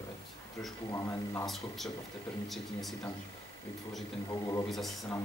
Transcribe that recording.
Ať trošku máme náskok třeba v té první třetině si tam vytvořit ten dvougólový, zase se nám.